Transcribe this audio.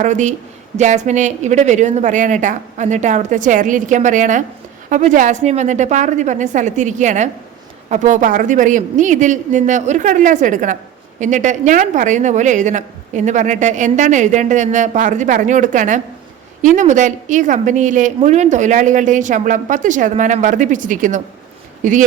പാർവതി ജാസ്മിനെ ഇവിടെ വരുമെന്ന് പറയാണ് കേട്ടാ. എന്നിട്ട് അവിടുത്തെ ചെയറിലിരിക്കാൻ പറയാണ്. അപ്പോൾ ജാസ്മിൻ വന്നിട്ട് പാർവതി പറഞ്ഞ സ്ഥലത്തിരിക്കുകയാണ്. അപ്പോൾ പാർവതി പറയും, നീ ഇതിൽ നിന്ന് ഒരു കടലാസ് എടുക്കണം, എന്നിട്ട് ഞാൻ പറയുന്ന പോലെ എഴുതണം എന്ന് പറഞ്ഞിട്ട് എന്താണ് എഴുതേണ്ടതെന്ന് പാർവതി പറഞ്ഞു കൊടുക്കുകയാണ്. ഇന്നു മുതൽ ഈ കമ്പനിയിലെ മുഴുവൻ തൊഴിലാളികളുടെയും ശമ്പളം 10% വർദ്ധിപ്പിച്ചിരിക്കുന്നു. ഇത്.